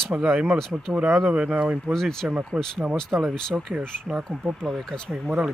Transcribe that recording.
Da, imali smo tu radove na ovim pozicijama koje su nam ostale visoke još nakon poplave kad smo ih morali.